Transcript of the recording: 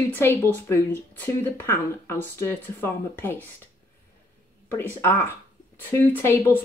2 tablespoons to the pan and stir to form a paste. But it's 2 tablespoons.